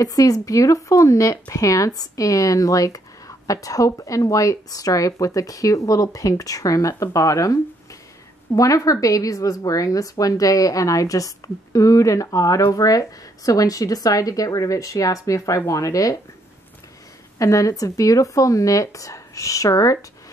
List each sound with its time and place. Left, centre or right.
0.0 s a woman's voice: left
17.4 s a woman's voice: left